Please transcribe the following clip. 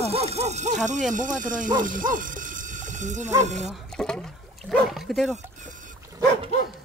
자루에 뭐가 들어있는지 궁금한데요. 그대로.